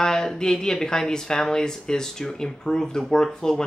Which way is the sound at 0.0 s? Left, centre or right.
Centre.